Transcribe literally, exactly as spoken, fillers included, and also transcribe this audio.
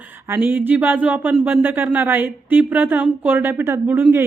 आणि जी बाजू आपण बंद करणार आहे ती प्रथम कोरड्या पिठात बुडून घ्यायची.